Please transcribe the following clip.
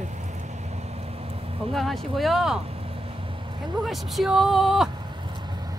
건강하시고요. 행복하십시오.